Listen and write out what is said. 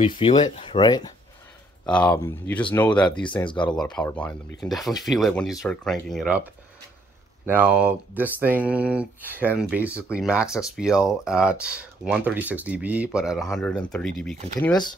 You feel it, right? You just know that these things got a lot of power behind them. You can definitely feel it when you start cranking it up. Now, this thing can basically max XPL at 136 dB, but at 130 dB continuous.